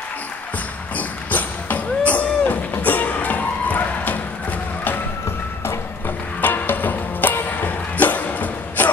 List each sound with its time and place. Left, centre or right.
0.9 s music: left
5.7 s music: left